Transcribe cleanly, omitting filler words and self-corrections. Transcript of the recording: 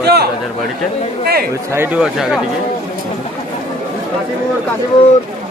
রাজার বাড়িটা ওই সাইডেও আছে আগে দিকে। কাশীপুর।